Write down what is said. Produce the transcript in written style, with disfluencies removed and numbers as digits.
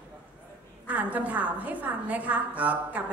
อ่านคำถามให้ฟังนะคะ ครับ กับ